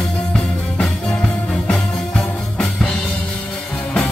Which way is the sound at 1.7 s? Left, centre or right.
Centre.